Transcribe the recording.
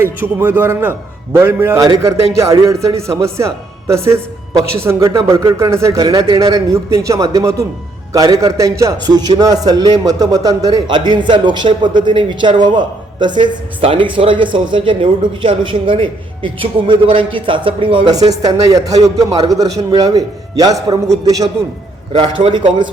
इच्छुक उमेदवारांना बळ मिळावे, कार्यकर्त्यांच्या अडीअडचणी, समस्या तसेच पक्ष संघटना बळकट करण्यासाठी करण्यात येणाऱ्या नियुक्तींच्या माध्यमातून कार्यकर्त्यांच्या सूचना, सल्ले, मतमतांतरे आदींचा लोकशाही पद्धतीने विचार व्हावा. तसेच स्थानिक स्वराज्य संस्थांच्या निवडणुकीच्या अनुषंगाने इच्छुक उमेदवारांची चाचपणी व्हावी, तसेच त्यांना यथायोग्य मार्गदर्शन मिळावे, याच प्रमुख उद्देशातून राष्ट्रवादी काँग्रेस.